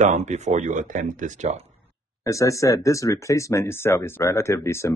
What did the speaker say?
Done before you attempt this job. As I said, this replacement itself is relatively simple.